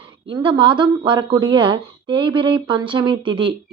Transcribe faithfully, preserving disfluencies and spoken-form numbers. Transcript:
இந்த மாதம் வரக்கூடிய தேய்பிறை பஞ்சமி திதி.